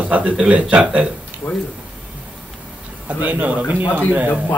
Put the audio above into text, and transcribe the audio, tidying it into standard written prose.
ಸಾಧ್ಯತೆಗಳು ಹೆಚ್ಚಾಗ್ತಾ ಇದೆ. ಅದೇನು ರೆವಿನ್ಯೂ ಅಂದ್ರೆ?